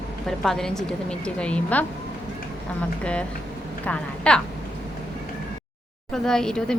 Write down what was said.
ഒരു 15-20 മിനിറ്റ് കഴിയുമ്പം നമുക്ക് കാണാം കേട്ടോ. അപ്പോൾ 20.